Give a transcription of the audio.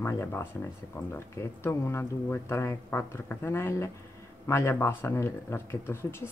Maglia bassa nel secondo archetto, 1, 2, 3, 4 catenelle, maglia bassa nell'archetto successivo.